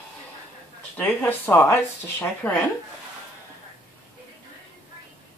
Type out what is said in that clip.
To do her sides, to shape her in.